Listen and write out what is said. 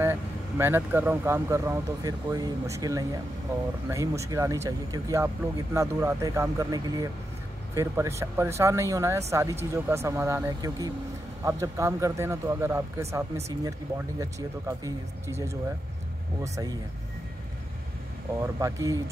मैं मेहनत कर रहा हूँ, काम कर रहा हूँ, तो फिर कोई मुश्किल नहीं है और नहीं मुश्किल आनी चाहिए, क्योंकि आप लोग इतना दूर आते हैं काम करने के लिए, फिर परेशान नहीं होना है, सारी चीज़ों का समाधान है। क्योंकि आप जब काम करते हैं ना, तो अगर आपके साथ में सीनियर की बॉन्डिंग अच्छी है तो काफ़ी चीज़ें जो है वो सही है। और बाकी।